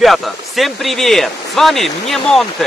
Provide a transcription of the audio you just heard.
Ребята, всем привет! С вами мне Монте.